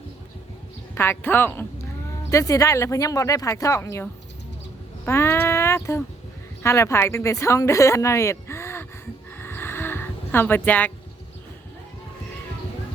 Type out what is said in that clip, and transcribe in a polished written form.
ผากท้อง จนสิได้แล้วเพิ่นยังบ่ได้ผากท้องอยู่ ป้าเถอะ หาแล้วผากตั้งแต่2 เดือนนะเฮ็ด ห้ามประจัก